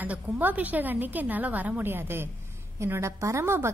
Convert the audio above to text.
அந்த கும்பாபிஷேகம் அன்னைக்கு என்னால வர முடியாது, என்னோட பரம